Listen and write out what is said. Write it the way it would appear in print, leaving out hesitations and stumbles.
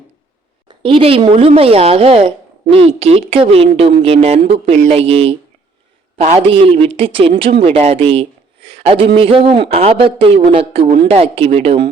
இதை முழுமையாக நீ கேட்க வேண்டும் என் அன்பு பிள்ளையே. பாதியில் விட்டு சென்றும் விடாதே. அது மிகவும் ஆபத்தை உனக்கு உண்டாக்கிவிடும்.